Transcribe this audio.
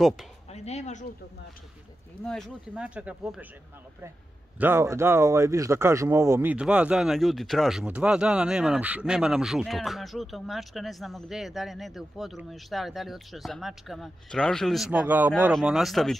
Toplo. Ali nema žutog mačka, pitajte. Imao je žuti mačak, a pobeže mi malo pre. Da, ovaj, viš da kažemo ovo, mi 2 dana ljudi tražimo, 2 dana nema nam žutog. Nema nam žutog mačka, ne znamo gde je, da li je negde u podrumu ili šta, ali da li je otišao za mačkama. Tražili smo ga, moramo nastaviti.